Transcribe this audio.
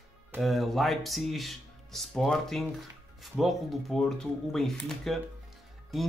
Leipzig, Sporting, Futebol Clube do Porto, o Benfica.